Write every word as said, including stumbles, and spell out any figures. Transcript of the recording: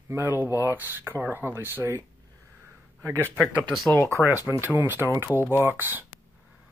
Metal box, can't hardly see. I just picked up this little Craftsman tombstone toolbox.